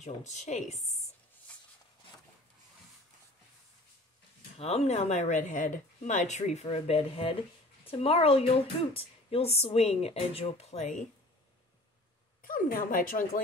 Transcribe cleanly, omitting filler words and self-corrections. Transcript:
You'll chase. Come now, my redhead, my tree for a bedhead. Tomorrow you'll hoot, you'll swing, and you'll play. Come now, my trunkling.